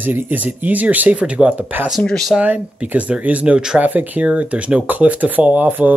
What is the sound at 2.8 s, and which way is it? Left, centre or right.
Speech, right.